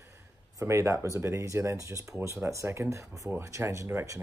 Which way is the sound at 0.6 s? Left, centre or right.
Right.